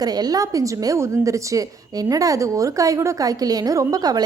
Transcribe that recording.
எல்லா பிஞ்சுமே உதிர்ந்துருச்சு. என்னடா அது ஒரு காய் கூட காய்க்கலையேன்னு ரொம்ப கவலை.